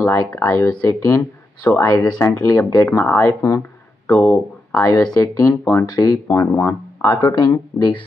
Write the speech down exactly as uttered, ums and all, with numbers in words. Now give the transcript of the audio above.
Like i O S eighteen. So I recently update my iPhone to i O S eighteen point three point one. After doing this